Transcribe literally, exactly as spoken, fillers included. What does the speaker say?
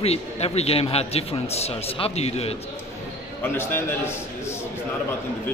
Every, every game had different starts. How do you do it? Understand that it's, it's, it's not about the individual.